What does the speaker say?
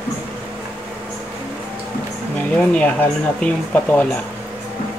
Ngayon, ihahalo natin yung patola.